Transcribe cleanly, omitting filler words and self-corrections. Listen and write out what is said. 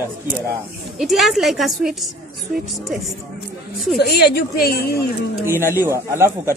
Asikie raha. It has like a sweet, sweet taste. Sweet. So hii ya juu pia hii Inaliwa alafu.